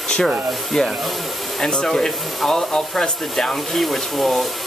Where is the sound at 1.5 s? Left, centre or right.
Centre.